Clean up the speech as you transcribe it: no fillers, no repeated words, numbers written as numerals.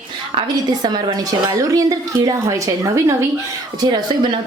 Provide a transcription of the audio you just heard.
આવી રીતે સમારવાની છે. વાલોરની અંદર કીડા હોય છે. નવી નવી જે રસોઈ બનાવતા.